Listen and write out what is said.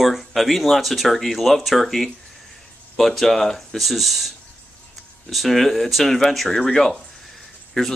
I've eaten lots of turkey, love turkey, but it's an adventure. Here we go. Here's what